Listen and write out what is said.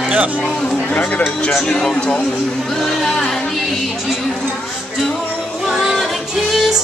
Yeah. Can I get a Jack and Coke tall? But I need you. Don't wanna kiss.